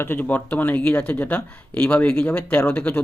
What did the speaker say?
হচ্ছে যে বর্তমানে এগিয়ে যাচ্ছে, যেটা এইভাবে এগিয়ে যাবে 13 থেকে।